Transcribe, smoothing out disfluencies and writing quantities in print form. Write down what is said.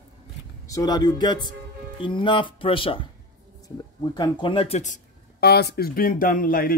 So that you get enough pressure. We can connect it as is being done like this.